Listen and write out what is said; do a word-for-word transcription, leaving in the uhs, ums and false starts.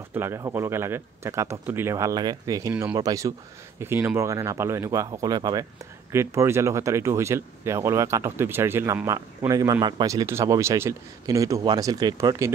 অফটো লাগে, সকলোকে লাগে যে কাট অফটো দিলে ভাল লাগে যে এইখিনি নম্বৰ পাইছোঁ, এইখিনি নম্বৰৰ কাৰণে নাপালোঁ, এনেকুৱা সকলোৱে ভাবে। গ্ৰেড ফ'ৰ ৰিজাল্টৰ ক্ষেত্ৰত এইটো হৈছিল যে সকলোৱে কাট অফটো বিচাৰিছিল, নাম্বাৰ কোনে কিমান মাৰ্ক পাইছিল সেইটো চাব বিচাৰিছিল, কিন্তু সেইটো হোৱা নাছিল গ্ৰেড ফ'ৰত। কিন্তু।